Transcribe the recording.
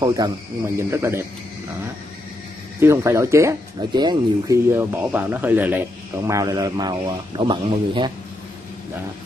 Phôi trần nhưng mà nhìn rất là đẹp. Đó. Chứ không phải đỏ ché, đỏ ché nhiều khi bỏ vào nó hơi lè lẹt, còn màu này là màu đỏ mận mọi người ha. Đó.